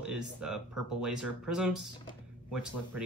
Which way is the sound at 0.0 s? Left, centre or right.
Centre.